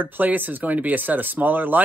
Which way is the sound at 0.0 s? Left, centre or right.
Right.